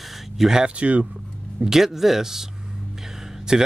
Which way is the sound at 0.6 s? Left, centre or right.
Right.